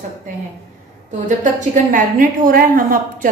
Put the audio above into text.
सकते हैं। तो जब तक चिकन मैरिनेट हो रहा है हम अब।